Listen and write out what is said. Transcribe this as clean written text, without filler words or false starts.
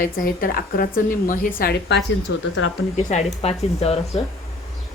आहे. तर 11चं निम्म हे 5.5 इंच होतं, तर आपण इथे 5.5 इंचावर असं.